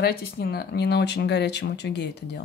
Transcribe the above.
Старайтесь не на очень горячем утюге это делать.